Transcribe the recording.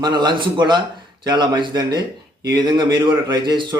మన లంగ్స్ కూడా చాలా మంచిదండి. ఈ విధంగా మీరు కూడా ట్రై చేసి.